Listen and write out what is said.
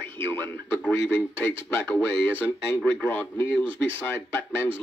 Human. The grieving Tates back away as an angry Grodd kneels beside Batman's